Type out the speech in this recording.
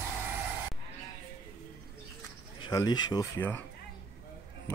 Já lixou, fi, ó.